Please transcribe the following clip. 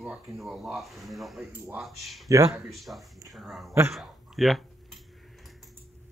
Walk into a loft and they don't let you watch. Yeah. Grab your stuff and turn around and walk out. Yeah.